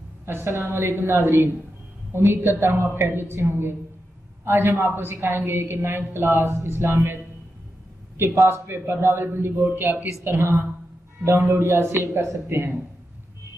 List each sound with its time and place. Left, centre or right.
0.2 s a man's voice: right
8.5 s a man's voice: right